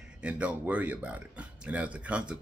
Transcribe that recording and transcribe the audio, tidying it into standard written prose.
And don't worry about it. And as a consequence,